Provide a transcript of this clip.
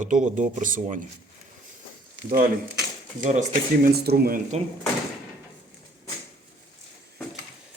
Готова до пресування. Далі, зараз таким інструментом.